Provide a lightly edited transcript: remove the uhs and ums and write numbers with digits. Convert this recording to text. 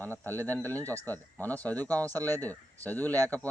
మన తల్లిదండ్రుల నుంచి వస్తుంది. మనం చదువుకో అవసరం లేదు. చదువు లేకపోయినా.